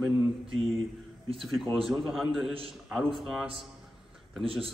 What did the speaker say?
Wenn die nicht zu viel Korrosion vorhanden ist, Alufraß, dann ist es